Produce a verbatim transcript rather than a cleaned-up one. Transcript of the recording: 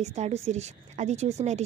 ఇస్తాడు శిరీష్. అది చూసిన.